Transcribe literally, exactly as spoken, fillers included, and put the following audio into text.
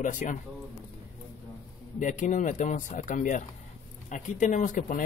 De aquí nos metemos a cambiar. Aquí tenemos que poner.